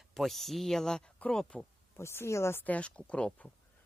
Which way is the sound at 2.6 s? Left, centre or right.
Left.